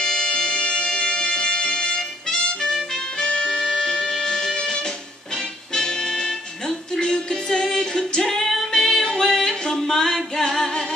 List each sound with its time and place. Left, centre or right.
0.0 s music: left